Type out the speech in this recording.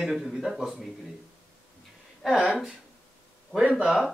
Then it will be the cosmic ray. And when the